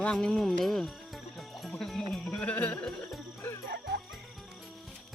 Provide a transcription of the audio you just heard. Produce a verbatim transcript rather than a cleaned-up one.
ระวังแมงมุมเด้อ มุม